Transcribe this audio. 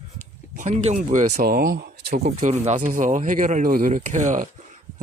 환경부에서 적극적으로 나서서 해결하려고 노력해야.